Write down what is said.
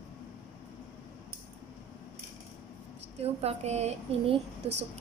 Itu pakai ini tusuk.